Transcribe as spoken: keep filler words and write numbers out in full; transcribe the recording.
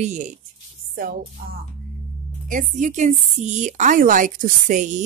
Create. So uh, as you can see, I like to save.